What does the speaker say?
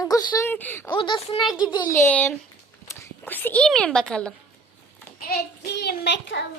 Gus'un odasına gidelim. Gus iyi mi bakalım? Evet, gelin bakalım.